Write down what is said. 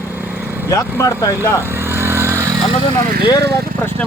ಯಾಕೆ ಮಾಡ್ತಾ ಇಲ್ಲ ಅನ್ನೋದು ನಾನು ನೇರವಾಗಿ ಪ್ರಶ್ನೆ.